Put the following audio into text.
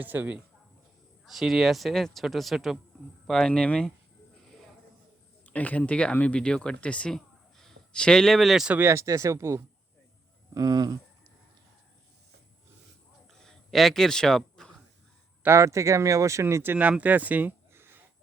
ছবি। সিঁড়ি আছে ছোট ছোট, পায়ে নেমে এখান থেকে আমি ভিডিও করতেছি। সেই লেভেলের ছবি আসতেছে অপু। একের সব। টাওয়ার থেকে আমি অবশ্য নিচে নামতে আছি।